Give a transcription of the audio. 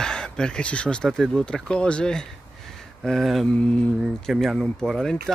Perché ci sono state due o tre cose che mi hanno un po' rallentato.